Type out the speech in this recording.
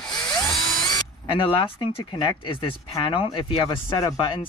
And the last thing to connect is this panel. If you have a set of buttons